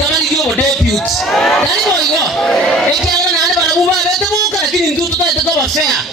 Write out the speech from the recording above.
Barigie obodeputy. Tari boigo? Ekiagera naende barabwo babete boka, lakini intwe totaete koba fair.